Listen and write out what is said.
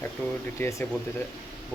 একটু ডিটেলসে বলতে চাই।